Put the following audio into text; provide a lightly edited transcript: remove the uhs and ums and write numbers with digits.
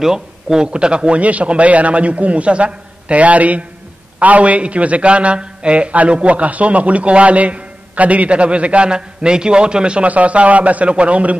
Ndio kutaka kuonyesha kwamba yeye ana majukumu sasa tayari, awe ikiwezekana aliokuwa kasoma kuliko wale kadiri itakavyowezekana, na ikiwa wote wamesoma sawa sawa, basi aliokuwa na umri.